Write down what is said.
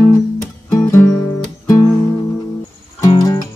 (no speech)